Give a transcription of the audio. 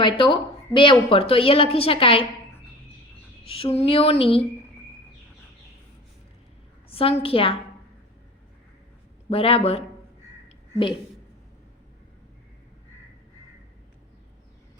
તો બે ઉપર. તો એ લખી શકાય, શૂન્યોની સંખ્યા બરાબર 2.